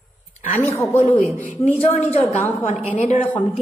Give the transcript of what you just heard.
আমি সকলোৱে নিজৰ নিজৰ গাঁওখন এনেদৰে সমিতি।